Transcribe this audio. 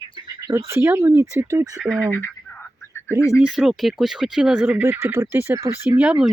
От ці яблуні цвітуть в різні сроки. Якось хотіла зробити, пройтися по всім яблуням.